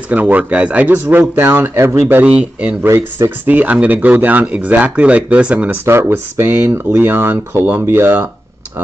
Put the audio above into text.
It's going to work, guys. I just wrote down everybody in break 60. I'm going to go down exactly like this. I'm going to start with Spain, Leon, Colombia,